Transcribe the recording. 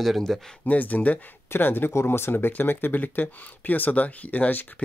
Nezdinde trendini korumasını beklemekle birlikte piyasada enerji